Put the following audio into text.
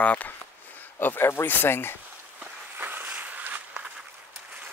Of everything.